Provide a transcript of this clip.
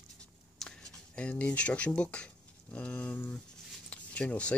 And the instruction book, general